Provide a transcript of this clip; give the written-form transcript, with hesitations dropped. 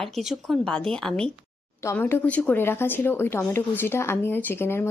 আর কিছুক্ষণ বাদে আমি টমেটো কুচি করে রাখা ছিল, ওই টমেটো কুচিটা আমি ওই চিকেনের।